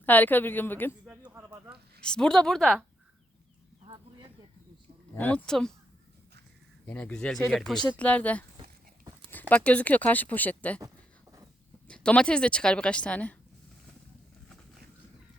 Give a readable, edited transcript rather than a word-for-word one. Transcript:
Harika bir gün bugün. Burada burada. Evet. Unuttum. Yine güzel bir Şöyle yerdeyiz. poşetlerde. Bak gözüküyor karşı poşette. Domates de çıkar birkaç tane.